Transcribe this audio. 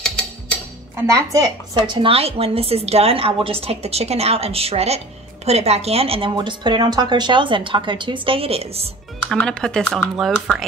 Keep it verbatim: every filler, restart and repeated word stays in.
And that's it. So tonight when this is done, I will just take the chicken out and shred it, put it back in, and then we'll just put it on taco shells, and Taco Tuesday it is. I'm gonna put this on low for